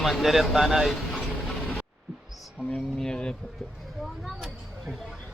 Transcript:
മഞ്ചേരി എത്താനായി. സമയം 7:10.